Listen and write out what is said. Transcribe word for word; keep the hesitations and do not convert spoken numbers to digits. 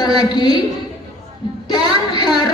Lagi dan harus.